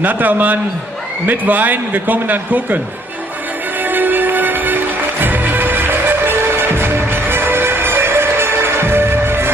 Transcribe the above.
Nattermann mit Wein, wir kommen dann gucken.